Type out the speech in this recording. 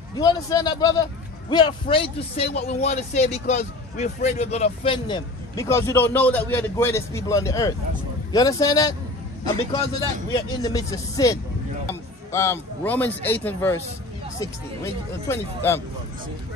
You understand that, brother? We are afraid to say what we want to say because we're afraid we're going to offend them. Because we don't know that we are the greatest people on the earth. You understand that? And because of that, we are in the midst of sin. Romans 8 and verse 16. 20.